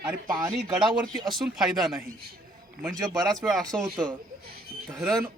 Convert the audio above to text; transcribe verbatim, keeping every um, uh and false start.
आणि पाणी गडावरती असून फायदा नाही. म्हणजे बराच वेळ असं होतं, धरण.